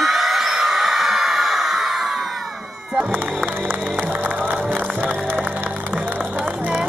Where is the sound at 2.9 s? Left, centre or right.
Centre.